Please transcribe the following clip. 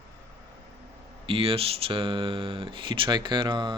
I jeszcze Hitchhikera.